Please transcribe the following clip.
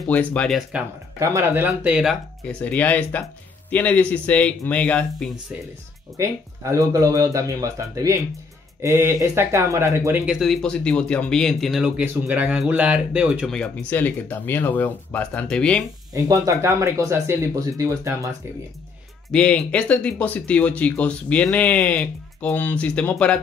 Pues varias cámaras. Cámara delantera, que sería esta, tiene 16 megapíxeles, ¿ok? Algo que lo veo también bastante bien. Esta cámara, recuerden que este dispositivo también tiene lo que es un gran angular de 8 megapíxeles, que también lo veo bastante bien. En cuanto a cámara y cosas así, el dispositivo está más que bien. Bien, este dispositivo, chicos, viene con sistema operativo.